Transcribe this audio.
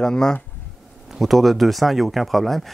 Autour de 200, il n'y a aucun problème.